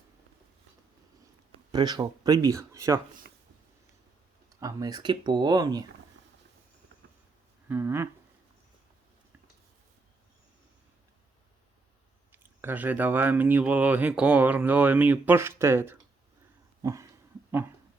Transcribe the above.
Прийшов, прибіг, все. А миски повні. Каже, давай мені вологий корм, давай мені паштет. О, о.